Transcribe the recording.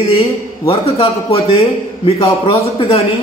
ఇది వర్క్ కాకపోతే మీకు ఆ ప్రాజెక్ట్ కానీ.